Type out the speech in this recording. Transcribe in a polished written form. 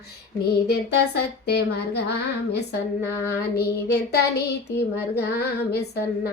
నీదెంత సత్య మార్గామెసన్నా, నీదెంత నీతి మార్గామెసన్నా.